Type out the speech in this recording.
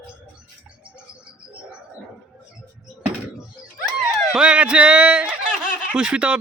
হয়ে গেছে। পুষ্পিতা।